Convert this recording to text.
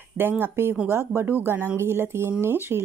දැන් අපේ හුඟක් බඩු ගණන් ගිහිල්ලා තියෙන්නේ ශ්‍රී.